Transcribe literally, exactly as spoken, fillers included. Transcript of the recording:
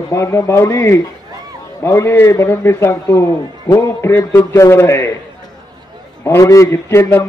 माऊली माऊली म्हणून मी सांगतो, खूप प्रेम तुमच्यावर आहे माऊली. इतके नंबर.